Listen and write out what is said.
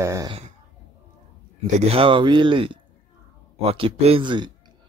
Ndege hawa wawili wa kipenzi.